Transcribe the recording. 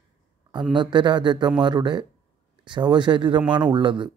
അന്നത്തെ രാജാക്കന്മാരുടെ ശവശരീരമാണ് ഉള്ളത്.